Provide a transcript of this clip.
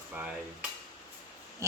Bye.